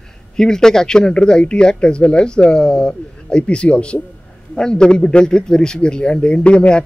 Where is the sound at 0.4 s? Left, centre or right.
Centre.